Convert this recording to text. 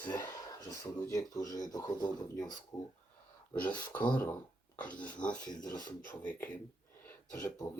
Że są ludzie, którzy dochodzą do wniosku, że skoro każdy z nas jest dorosłym człowiekiem, to że powinien.